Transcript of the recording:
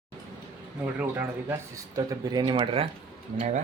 ನೋಡ್ರಿ, ಊಟ ಮಾಡೋದು ಈಗ. ಶಿಸ್ತ ಬಿರಿಯಾನಿ ಮಾಡ್ರ ಮನ್ಯಾಗ.